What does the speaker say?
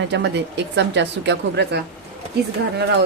याच्यामध्ये एक चमचा सुक्या खोबऱ्याचा किस घालणार आहोत.